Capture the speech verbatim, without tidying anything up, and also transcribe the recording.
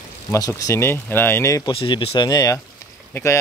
Masuk ke sini. Nah, ini posisi desainnya ya. Ini kayak